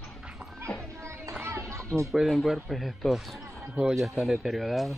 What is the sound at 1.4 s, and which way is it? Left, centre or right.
Music, right.